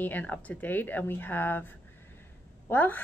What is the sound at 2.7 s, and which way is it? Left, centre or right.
Speech, left.